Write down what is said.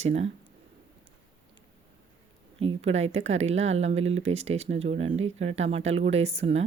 ఇప్పుడైతే కర్రీలో అల్లం వెల్లుల్లి పేస్ట్ వేసిన చూడండి. ఇక్కడ టమాటాలు కూడా వేస్తున్నా.